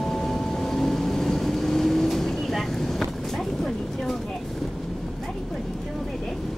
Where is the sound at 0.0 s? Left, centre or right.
Centre.